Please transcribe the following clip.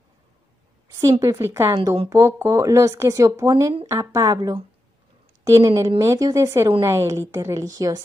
Simplificando un poco, los que se oponen a Pablo tienen el medio de ser una élite religiosa.